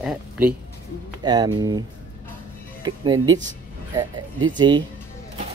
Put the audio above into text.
Please. This is.